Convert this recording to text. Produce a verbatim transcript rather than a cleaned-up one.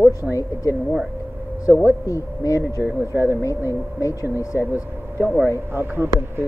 Unfortunately, it didn't work. So what the manager, who was rather matronly, matronly said was, "Don't worry, I'll comp him food.